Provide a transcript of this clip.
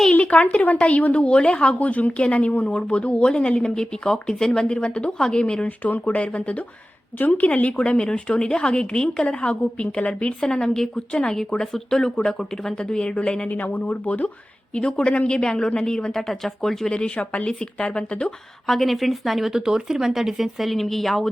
ಇಲ್ಲಿ ಕಾಣ್ತಿರುವಂತಹ ಈ ಒಂದು ಓಲೆ ಹಾಗೂ ಜುಮ್ಕಿಯನ್ನ ನೀವು ನೋಡಬಹುದು. ಓಲೆನಲ್ಲಿ ನಮಗೆ ಪಿಕಾಕ್ ಡಿಸೈನ್ ಬಂದಿರುವಂತದ್ದು, ಹಾಗೆ ಮೆರೂನ್ ಸ್ಟೋನ್ ಕೂಡ ಇರುವಂತದ್ದು. ಜುಮ್ಕಿನಲ್ಲಿ ಕೂಡ ಮೆರೂನ್ ಸ್ಟೋನ್ ಇದೆ. ಹಾಗೆ ಗ್ರೀನ್ ಕಲರ್ ಹಾಗೂ pink colour beads ಅನ್ನ ನಮಗೆ ಕುಚ್ಚನಾಗಿ ಕೂಡ ಸುತ್ತಲೂ ಕೂಡ ಕೊಟ್ಟಿರುವಂತದ್ದು ಎರಡು ಲೈನ್ ಅಲ್ಲಿ ನಾವು ನೋಡಬಹುದು. ಇದು ಕೂಡ ನಮಗೆ ಬ್ಯಾಂಗ್ಳೂರ್ನಲ್ಲಿ ಇರುವಂತಹ touch of gold jewellery shop ಅಲ್ಲಿ ಸಿಗ್ತಾ ಇರುವಂತದ್ದು. ಹಾಗೇನೆ ಫ್ರೆಂಡ್ಸ್, ನಾನು ಇವತ್ತು ತೋರಿಸಿರುವಂತಹ ಡಿಸೈನ್ಸ್ ಅಲ್ಲಿ ನಿಮಗೆ.